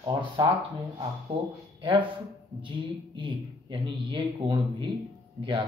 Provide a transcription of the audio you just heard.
और साथ में आपको FGE यानी ये कोण भी ज्ञात।